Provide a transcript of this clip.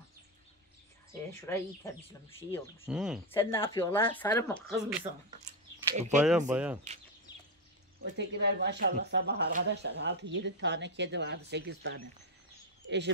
Şurayı iyi temizlemiş, iyi olmuş. Sen ne yapıyorsun lan? Sarı mı kız mısın? Erkek misin? Bayan bayan. Ötekiler maşallah sabah arkadaşlar 6-7 tane kedi vardı, 8 tane. Eşim.